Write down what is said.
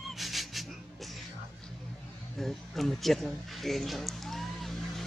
ធម្មជាតិគេងទៅ។